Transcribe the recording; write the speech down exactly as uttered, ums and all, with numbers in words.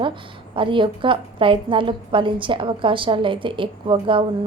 వారి యొక్క ప్రయత్నాలు ఫలించే అవకాశాలు అయితే ఎక్కువగా ఉన్నాయి.